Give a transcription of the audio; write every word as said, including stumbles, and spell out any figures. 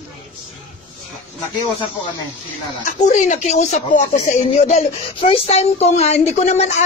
Nakiusap po kami. Sige na lang. Ako rin, nakiusap po ako sa inyo dahil first time ko nga, hindi ko naman.